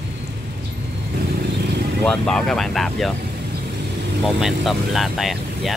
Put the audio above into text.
Quên bỏ các bạn đạp vô. Momentum Latte giá.